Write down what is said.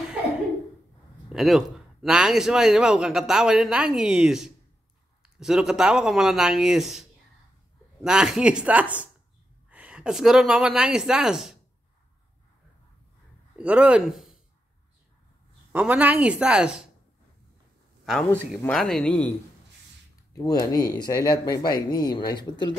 Aduh, nangis mah ini mah bukan ketawa, ini nangis. Suruh ketawa kok malah nangis. Nangis, Tas. Tas kurun, mama nangis, Tas. Kurun. Mama nangis, Tas. Kamu sih gimana ini? Coba nih, saya lihat baik-baik nih, menangis betul.